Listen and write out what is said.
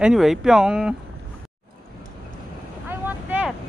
Anyway, 뿅. I want that.